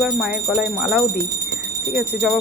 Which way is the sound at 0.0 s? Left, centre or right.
Centre.